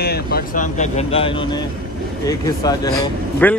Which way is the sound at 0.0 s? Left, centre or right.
Left.